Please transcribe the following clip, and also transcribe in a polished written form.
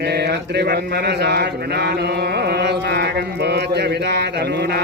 అత్రివన్మనసా గృణానోऽస్మాకం భోజ్య విదాతనూనా.